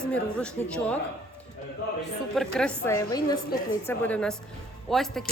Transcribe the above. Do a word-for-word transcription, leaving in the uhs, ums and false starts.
Розміру рушничок. Супер красивий. Наступний це буде у нас ось такий.